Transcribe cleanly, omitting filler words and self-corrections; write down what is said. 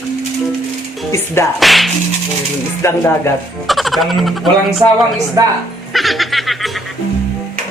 Isda. Isdang dagat. Isdang walang sawang isda.